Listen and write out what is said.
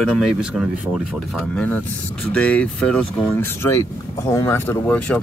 Maybe it's gonna be 40-45 minutes. Today, Fedor's going straight home after the workshop.